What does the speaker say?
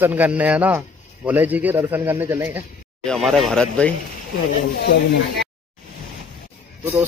दर्शन करने है ना, भोले जी के दर्शन करने चलेंगे। ये हमारे भरत भाई। तो।